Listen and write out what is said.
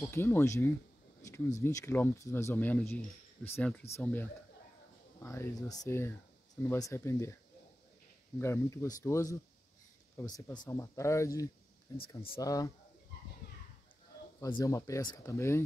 Pouquinho longe, né? Acho que uns 20 quilômetros mais ou menos do centro de São Bento. Mas você não vai se arrepender. Um lugar muito gostoso para você passar uma tarde, descansar, fazer uma pesca também.